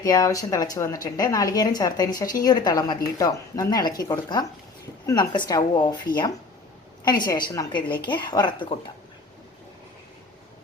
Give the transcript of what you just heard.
അത്യാവശ്യം തിളച്ച് വന്നിട്ടുണ്ട്. നാളികേരം ചേർത്തതിന് ശേഷം ഈ ഒരു തിള മതി കേട്ടോ. ഒന്ന് ഇളക്കി കൊടുക്കാം. നമുക്ക് സ്റ്റൗ ഓഫ് ചെയ്യാം. അതിന് ശേഷം നമുക്കിതിലേക്ക് വറുത്ത് കൂട്ടാം.